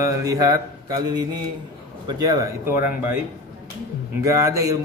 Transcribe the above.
Lihat Khalil ini, percayalah itu orang baik, nggak ada ilmu.